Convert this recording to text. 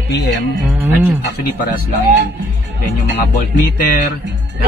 PM. Actually, parehas lang yan. Then yung mga voltmeter,